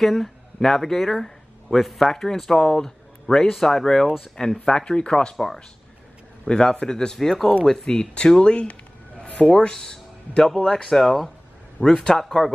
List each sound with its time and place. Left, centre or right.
0.0 s speech: centre
4.6 s speech: left
6.4 s speech: left
9.2 s a sound: left
9.6 s speech: centre
11.0 s speech: centre
11.8 s speech: centre